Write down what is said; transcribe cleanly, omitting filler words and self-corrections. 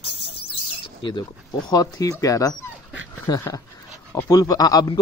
ये देखो बहुत ही प्यारा और फुल। अब इनको।